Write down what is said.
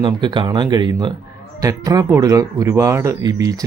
നമുക്ക് കാണാൻ കഴിയുന്നത് ടെട്രാപോഡുകൾ ഒരുപാട് ഈ ബീച്ചിൽ.